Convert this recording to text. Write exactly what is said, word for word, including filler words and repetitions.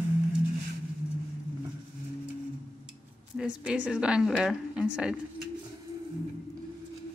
This piece is going where? Inside?